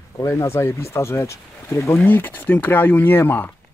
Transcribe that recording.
Kolejna zajebista rzecz, którego nikt w tym kraju nie ma.